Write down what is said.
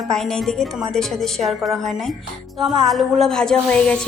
পাই নাই দেখে তোমাদের সাথে শেয়ার করা হয় নাই। তো আমার আলুগুলো ভাজা হয়ে গেছে।